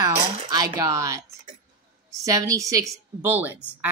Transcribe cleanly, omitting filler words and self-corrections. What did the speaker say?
I got 76 bullets. I